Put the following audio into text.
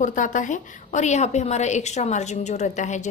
आता है और यहाँ पे हमारा एक्स्ट्रा मार्जिन जो रहता है।